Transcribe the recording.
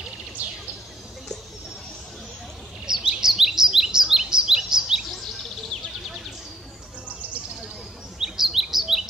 (no speech)